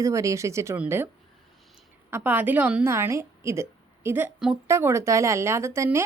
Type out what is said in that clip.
പരീക്ഷിച്ചിട്ടുണ്ട്. അപ്പോൾ അതിലൊന്നാണ് ഇത്. ഇത് മുട്ട കൊടുത്താൽ അല്ലാതെ തന്നെ.